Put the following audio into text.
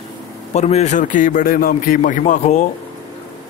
परमेश्वर की बड़े नाम की महिमा हो।